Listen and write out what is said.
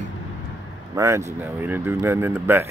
Mind you now, we didn't do nothing in the back.